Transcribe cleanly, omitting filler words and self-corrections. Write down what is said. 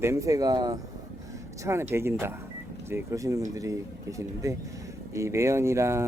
냄새가 차 안에 배긴다, 이제 그러시는 분들이 계시는데, 이 매연이랑